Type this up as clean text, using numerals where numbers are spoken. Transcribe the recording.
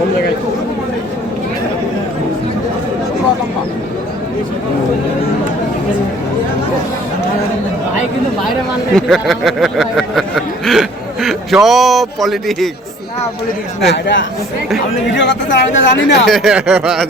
ভাই কিন্তু বাইরে মানলে। সব পলিটিক্স। না, পলিটিক্স না, এটা আপনি ভিডিও করতেছেন, আমি তো জানি না।